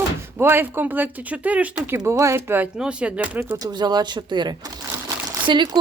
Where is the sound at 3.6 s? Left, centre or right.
Right.